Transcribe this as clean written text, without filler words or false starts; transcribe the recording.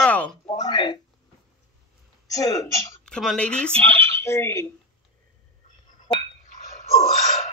1, 2. Come on, ladies. 3.